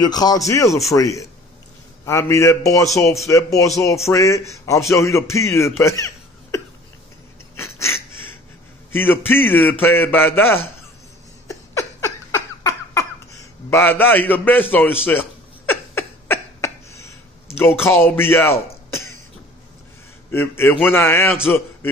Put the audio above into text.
Cox is afraid. I mean, that boy so afraid, I'm sure he'd have peed in the pants. He'd have peed in the pants by now. By now, he'd have messed on himself. Go call me out. If when I answer,